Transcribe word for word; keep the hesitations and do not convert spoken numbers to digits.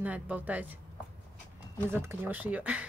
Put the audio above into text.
Начинает болтать, не заткнешь ее.